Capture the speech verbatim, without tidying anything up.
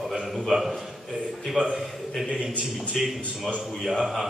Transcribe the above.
Og hvad der nu var. Det var den der intimiteten, som også Vuillard har.